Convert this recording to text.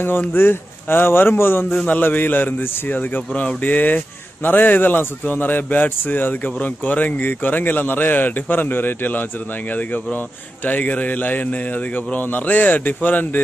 நாங்கள் வந்து வரும்போது வந்து நல்ல வெயிலாக இருந்துச்சு. அதுக்கப்புறம் அப்படியே நிறைய இதெல்லாம் சுற்றுவோம், நிறைய பேட்ஸு, அதுக்கப்புறம் குரங்கெல்லாம் நிறைய டிஃப்ரெண்ட் வெரைட்டி எல்லாம் வச்சுருந்தாங்க. அதுக்கப்புறம் டைகரு, லயனு, அதுக்கப்புறம் நிறைய டிஃப்ரெண்ட்.